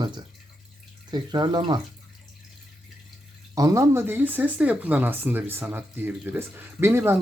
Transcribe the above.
Adı. Tekrarlama. Anlamla değil sesle yapılan aslında bir sanat diyebiliriz. Beni ben.